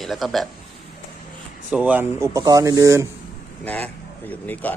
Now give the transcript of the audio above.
แล้วก็แบต ส่วนอุปกรณ์อื่นๆนะมาอยู่ตรงนี้ก่อน